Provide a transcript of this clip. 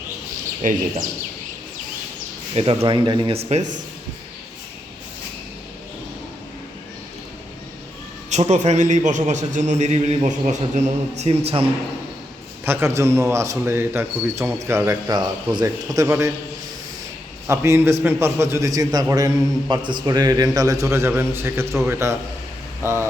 এই যেটা, এটা drawing dining space. ছোট ফ্যামিলি বসবাসের জন্য, নিরিবিলি বসবাসের জন্য, ছিমছাম থাকার জন্য আসলে এটা খুবই চমৎকার একটা প্রজেক্ট হতে পারে। আপনি ইনভেস্টমেন্ট পারপাস যদি চিন্তা করেন, পারচেস করে রেন্টালে চলে যাবেন, সেক্ষেত্রেও এটা।